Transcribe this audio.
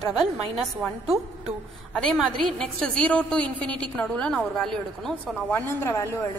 Interval -1 to 2. அதே மாதிரி next 0 to இன்ஃபினிட்டிக்கு நடுவில் நான் ஒரு வேல்யூ எடுக்கணும். ஸோ நான் 1ங்கிற வேல்யூ.